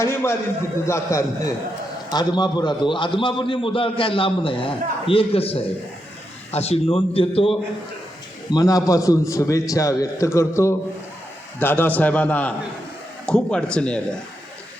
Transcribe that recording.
मारीन तिथं जाताना आदमापुरात. आदमापूरनी मुदाळ काय लांब नाही, हा एकच आहे. अशी नोंद देतो, मनापासून शुभेच्छा व्यक्त करतो. दादासाहेबांना खूप अडचणी आल्या.